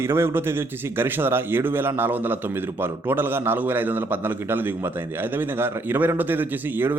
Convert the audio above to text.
21వ తేదీ వచ్చేసి గరిష్ట ధర 7,409 రూపాయలు. టోటల్గా 4,514 క్వింటాలు దిగుమతి అయింది. అదేవిధంగా 22వ తేదీ వచ్చేసి 7.